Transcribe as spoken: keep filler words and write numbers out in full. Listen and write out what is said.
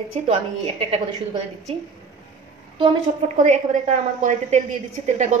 তো আমি একটা একটা করে শুরু করে দিচ্ছি। তো আমি ছটফট করে একেবারে একটা আমার কড়াইতে তেল দিয়ে দিচ্ছি। তেলটা গরম।